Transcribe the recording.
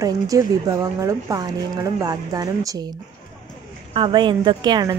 French വിഭവങ്ങളും പാനീയങ്ങളും വാഗ്ദാനം ചെയ്യുന്നു. അവ എന്തൊക്കെയാണെന്ന്.